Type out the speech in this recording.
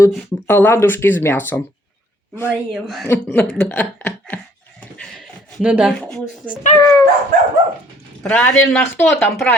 Оладушки з м'ясом. Моим. Ну да. Ну да. Невкусно. Правильно, хто там правильно?